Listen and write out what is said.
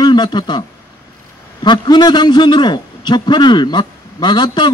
맡았다. 박근혜 당선으로 적화를 막았다고.